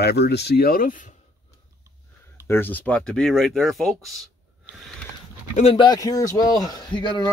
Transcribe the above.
Driver to see out of. There's the spot to be right there, folks. And then back here as well, you got an